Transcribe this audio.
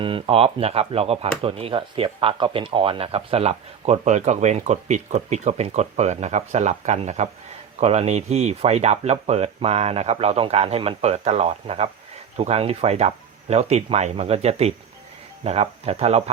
Off นะครับ เราก็ผลักตัวนี้ก็เสียบปลั๊กก็เป็น on นะครับ สลับกดเปิดก็เป็นกดปิด กดปิดก็เป็นกดเปิดนะครับ สลับกันนะครับ กรณีที่ไฟดับแล้วเปิดมานะครับ เราต้องการให้มันเปิดตลอดนะครับ ทุกครั้งที่ไฟดับแล้วติดใหม่มันก็จะติด นะครับ แต่ถ้าเรา